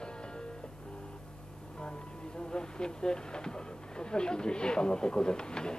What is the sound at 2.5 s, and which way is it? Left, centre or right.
Speech, left.